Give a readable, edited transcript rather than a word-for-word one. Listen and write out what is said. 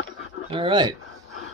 All right.